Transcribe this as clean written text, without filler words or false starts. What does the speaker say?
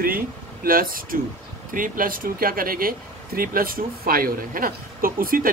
3 + 2, 3 + 2 क्या करेंगे, 3 + 2 5 हो रहा है ना। तो उसी तरीके।